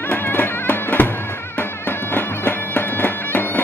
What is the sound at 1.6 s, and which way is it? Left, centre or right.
Bagpipes, left.